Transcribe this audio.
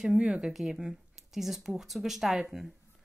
Mühe gegeben, dieses Buch zu gestalten.